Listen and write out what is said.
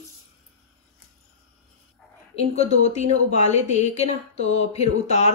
इनको 2-3 उबाले दे के ना तो फिर उतार।